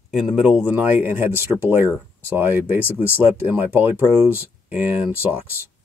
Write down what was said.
in the middle of the night and had to strip a layer. So I basically slept in my polypros and socks.